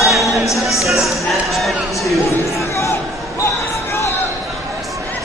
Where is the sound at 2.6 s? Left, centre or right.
Left.